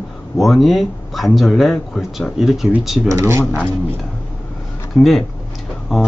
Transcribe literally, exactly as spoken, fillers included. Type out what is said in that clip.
원위 관절 내 골절, 이렇게 위치별로 나뉩니다. 근데 어,